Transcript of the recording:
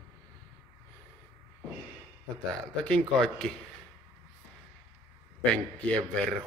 Ja täältäkin kaikki penkkien verhot.